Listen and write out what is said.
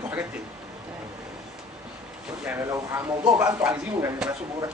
حاجات تاني. يعني لو موضوع بقى انتوا عايزينه، يعني.